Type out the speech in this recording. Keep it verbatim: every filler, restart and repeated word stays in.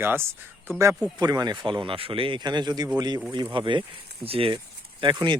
গাছ তো ব্যাপক পরিমাণে ফলন। আসলে এখানে যদি বলি ওইভাবে যে এখনই।